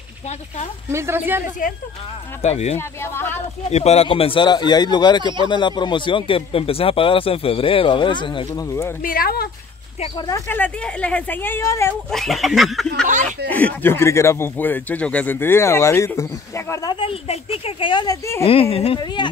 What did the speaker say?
¿Cuánto estaba? 1300. Está bien. Y para comenzar, y hay lugares que ponen la promoción que empecés a pagar hasta en febrero a veces, en algunos lugares. Miramos, ¿te acordás que les enseñé yo de un... Yo creí que era pupú de chucho, que sentí bien aguadito. ¿Te acordás del ticket que yo les dije? Que me veía?